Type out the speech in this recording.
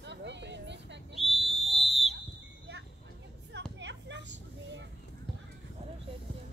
Ja, gibt's noch mehr Flaschen?